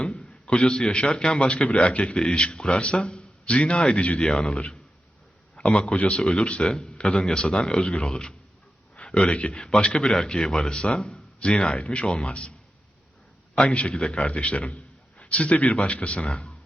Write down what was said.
Kocası yaşarken başka bir erkekle ilişki kurarsa zina edici diye anılır. Ama kocası ölürse kadın yasadan özgür olur. Öyle ki başka bir erkeğe varırsa zina etmiş olmaz. Aynı şekilde kardeşlerim, siz de bir başkasına,